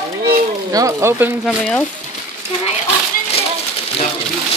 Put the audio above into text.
Oh, opening something else? Can I open this?